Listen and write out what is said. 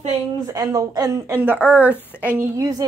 Things and the earth, and you use it.